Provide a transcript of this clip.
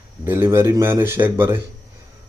Delivery man এসে একবারে।